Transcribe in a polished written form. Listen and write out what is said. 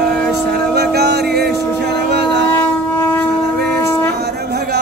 सर्वकार्येषु सर्वदा। सर्वेश्वर।